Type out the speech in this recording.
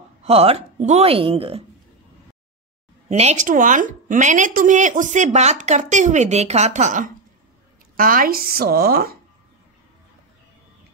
her going. Next one, मैंने तुम्हें उससे बात करते हुए देखा था। I saw.